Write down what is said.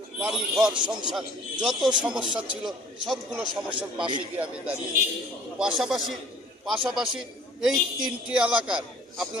বাড়ি ঘর সংসার যত সমস্যা ছিল সবগুলো সমস্যার পাশে গিয়ে আমি দাঁড়িয়েছি। পাশাপাশি এই তিনটি এলাকার আপনার।